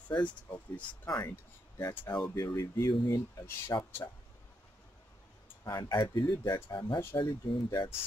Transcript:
First of its kind that I will be reviewing a chapter. And I believe that I'm actually doing that.